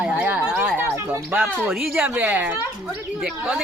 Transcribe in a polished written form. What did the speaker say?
আয় আয় আয় আয় বাবা, পরি যাবে দেখো।